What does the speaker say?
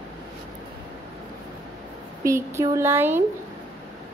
PQ line.